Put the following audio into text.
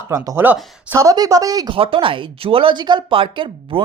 আক্রান্ত হলো। স্বাভাবিকভাবে এই ঘটনায় জুওলজিক্যাল পার্কের